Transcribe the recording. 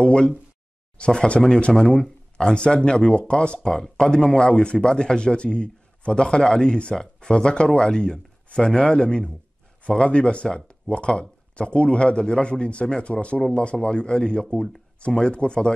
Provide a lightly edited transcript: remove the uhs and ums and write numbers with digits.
أول صفحة 88. عن سعد بن أبي وقاص قال: قدم معاوية في بعض حجاته فدخل عليه سعد فذكروا عليا فنال منه، فغضب سعد وقال: تقول هذا لرجل سمعت رسول الله صلى الله عليه وآله يقول، ثم يذكر فضائل.